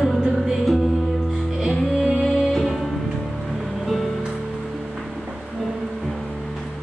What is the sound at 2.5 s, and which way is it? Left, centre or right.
Music, centre.